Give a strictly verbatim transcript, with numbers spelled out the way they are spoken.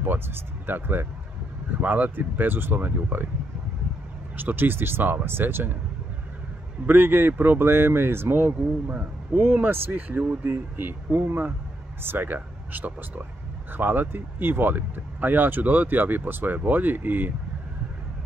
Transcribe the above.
Podsvesti. Dakle, hvala ti bezuslovne ljubavi, što čistiš sva ova sećanja, brige i probleme iz mog uma, uma svih ljudi i uma svega što postoji. Hvala ti i volim te. A ja ću dodati, a vi po svojoj volji i